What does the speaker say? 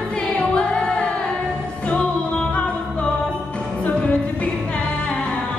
Say a word. So long I was lost, so good to be found.